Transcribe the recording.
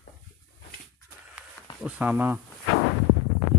Osama.